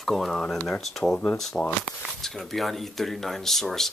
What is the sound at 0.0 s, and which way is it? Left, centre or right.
Speech, centre.